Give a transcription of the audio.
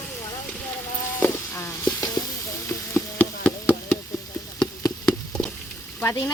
பார்த்தீங்கன்னா.